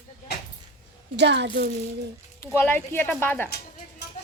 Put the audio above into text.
জাদু মেরে। গলায় কি একটা বাঁধা।